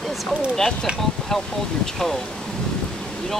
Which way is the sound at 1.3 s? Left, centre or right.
Centre.